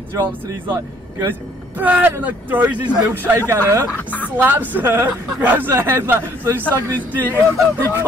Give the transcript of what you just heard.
Drops and he's like, goes, bang, and like throws his milkshake at her, slaps her, grabs her head like, so she's sucking his dick. He